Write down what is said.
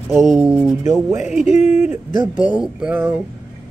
Oh, no way, dude. The boat, bro.